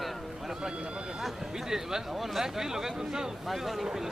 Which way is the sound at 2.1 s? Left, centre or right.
Centre.